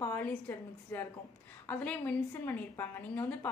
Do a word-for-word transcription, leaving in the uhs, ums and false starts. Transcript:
Polyester மிக்ஸ்டாக இருக்கும். அதுலேயே mention பண்ணியிருப்பாங்க. நீங்கள் வந்து.